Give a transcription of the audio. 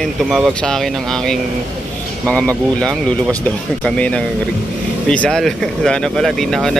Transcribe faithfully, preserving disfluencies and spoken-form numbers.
Tumawag sa akin ang aking mga magulang, luluwas daw kami ng Rizal. Sana pala di na ako.